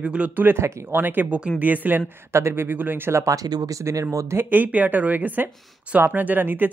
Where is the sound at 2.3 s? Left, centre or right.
Right.